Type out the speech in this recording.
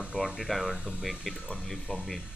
Want it, I want to make it only for me.